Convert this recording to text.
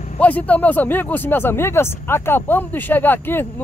Pois então, meus amigos e minhas amigas, acabamos de chegar aqui no